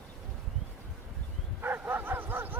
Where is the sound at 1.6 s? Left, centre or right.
Right.